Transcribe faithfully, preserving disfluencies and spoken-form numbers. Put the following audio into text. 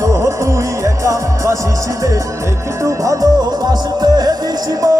তুই একা বাসিস নে, একটু ভালোবাসতে দিস.